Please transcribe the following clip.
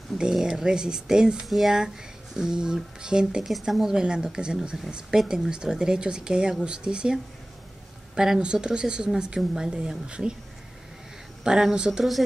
De resistencia y gente que estamos velando que se nos respeten nuestros derechos y que haya justicia, para nosotros eso es más que un balde de agua fría. Para nosotros.